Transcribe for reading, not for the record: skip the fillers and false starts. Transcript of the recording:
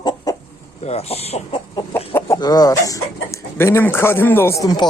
Dur. Dur. Benim kadim dostum.